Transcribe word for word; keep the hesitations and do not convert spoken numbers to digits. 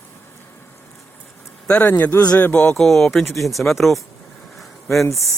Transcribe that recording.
Teren nieduży, bo około pięciu tysięcy metrów, więc.